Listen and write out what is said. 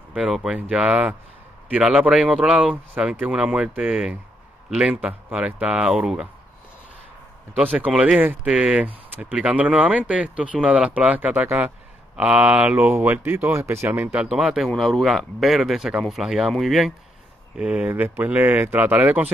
Pero pues ya tirarla por ahí en otro lado, saben que es una muerte lenta para esta oruga. Entonces, como les dije, explicándole nuevamente, esto es una de las plagas que ataca a los huertitos, especialmente al tomate. Es una oruga verde, se camuflajea muy bien. Después le trataré de conseguir.